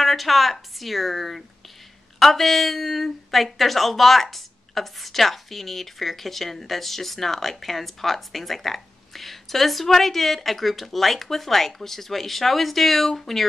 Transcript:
Countertops, your oven, like there's a lot of stuff you need for your kitchen that's just not like pans, pots, things like that. So this is what I did. I grouped like with like, which is what you should always do when you're